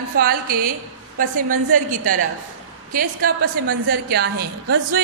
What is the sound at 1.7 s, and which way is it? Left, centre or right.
Speech, centre.